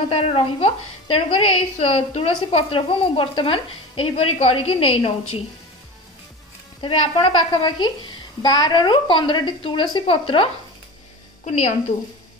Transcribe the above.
ତାର ରହିବ। ତେଣୁକରି ଏଇ ତୁଳସୀ ପତ୍ରକୁ ମୁଁ ବର୍ତ୍ତମାନ ଏହିପରି କରିକି ନେଇ ନେଉଛି। ତେବେ ଆପଣ ପାଖାପାଖି 12ରୁ 15ଟି ତୁଳସୀ ପତ୍ରକୁ ନିଅନ୍ତୁ।